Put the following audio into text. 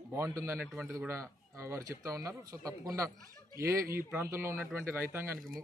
బాగుంటుంది అనేటువంటిది కూడా వారు చెప్తా ఉన్నారు. సో తప్పకుండా ఈ ప్రాంతంలో ఉన్నటువంటి రైతాంగానికి